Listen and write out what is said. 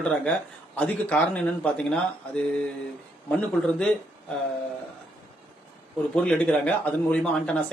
சொல்றாங்க. அதுக்கு காரணம் என்னன்னு பாத்தீங்கன்னா, அது மண்ணுக்குள்ள இருந்து ஒரு பொருள் எடுக்கிறாங்க, அதன் மூலியமா ஆண்டனா.